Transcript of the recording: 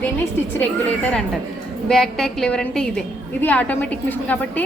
దీన్ని stitch regulator అంటారు. Back tack liver అంటే ఇదే. ఇది ఆటోమేటిక్ మిషన్ కాబట్టి.